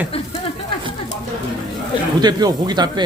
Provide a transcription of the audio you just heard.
고 대표 고기 다 빼.